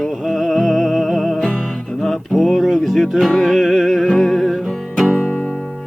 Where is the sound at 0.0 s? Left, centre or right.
Centre.